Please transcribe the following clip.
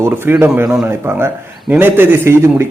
ஒரு ஃப்ரீடம் வேணும்னு நினைப்பாங்க. நினைத்ததை செய்து.